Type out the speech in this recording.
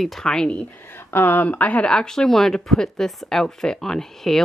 Tiny. I had actually wanted to put this outfit on Haley.